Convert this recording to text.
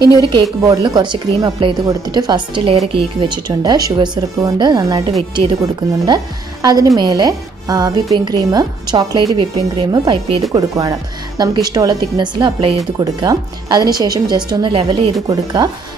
ഇനി ഒരു കേക്ക് ബോർഡിൽ കുറച്ച് ക്രീം അപ്ലൈ ചെയ്ത് കൊടുത്തിട്ട് first layer cake വെച്ചിട്ടുണ്ട്. ഷുഗർ സിറപ്പ് കൊണ്ട് നന്നായിട്ട് വെറ്റ് ചെയ്ത് കൊടുക്കുന്നുണ്ട്. അതിന് മേലെ whipping cream, chocolate whipping cream pipe ചെയ്ത് കൊടുക്കുവാണ്. നമുക്കിഷ്ടമുള്ള തിക്നെസ്സിൽ അപ്ലൈ ചെയ്ത് കൊടുക്കാം. അതിനുശേഷം ജസ്റ്റ് ഒന്ന് ലെവൽ ചെയ്ത് കൊടുക്കുക.